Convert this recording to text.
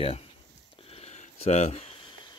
Yeah. So.